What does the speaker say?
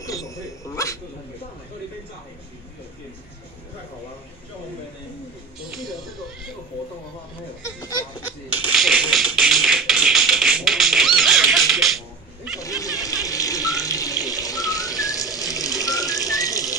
各种配，各种配，喝一杯炸，有电视机，太好了，就方便呢。我记得这个活动的话，它有10家，就是会有哦。哎，小朋友。